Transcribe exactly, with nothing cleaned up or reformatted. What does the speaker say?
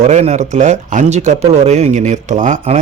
ஒரே நேரத்தில் அஞ்சு கப்பல் வரையும் இங்கே நிறுத்தலாம். ஆனால்.